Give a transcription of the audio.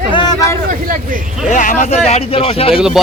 আমাদের গাড়িতে এগুলো।